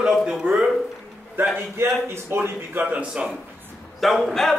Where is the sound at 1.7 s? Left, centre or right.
Right.